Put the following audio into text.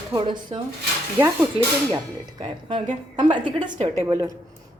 थोडंसं घ्या, कुठली पण घ्या प्लेट, काय हां घ्या, थांबा, तिकडेच ठेवा टेबलवर.